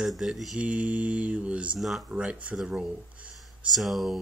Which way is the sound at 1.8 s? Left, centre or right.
Centre.